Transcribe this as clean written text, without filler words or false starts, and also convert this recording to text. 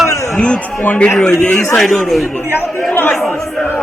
Huge quantity রয়েছে, এই সাইডেও রয়েছে।